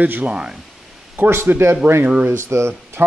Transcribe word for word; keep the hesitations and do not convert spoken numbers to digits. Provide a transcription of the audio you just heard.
Ridgeline. Of course, the dead ringer is the